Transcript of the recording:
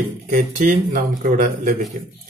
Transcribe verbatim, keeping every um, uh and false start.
കെറ്റീൻ നമുക്കിവിടെ ലഭിക്കും.